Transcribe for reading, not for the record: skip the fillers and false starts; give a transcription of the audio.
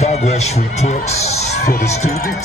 Progress reports for the students.